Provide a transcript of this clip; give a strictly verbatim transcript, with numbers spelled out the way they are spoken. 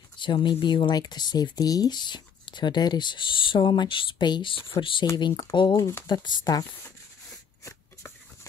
So maybe you like to save these. So there is so much space for saving all that stuff.